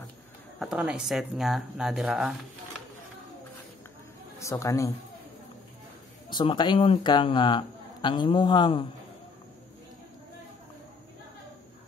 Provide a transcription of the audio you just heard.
Ato ka na i-set nga nadira. So kani. So makaingon ka nga ang imuhang